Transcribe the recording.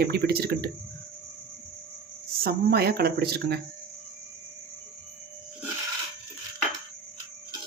எப்படி பிடிச்சிருக்குன்ட்டு. செம்மையாக கலர் பிடிச்சிருக்குங்க.